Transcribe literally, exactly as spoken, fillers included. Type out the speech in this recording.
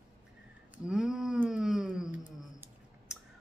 Mmm.